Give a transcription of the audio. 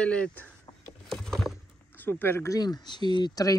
Super Green și 3.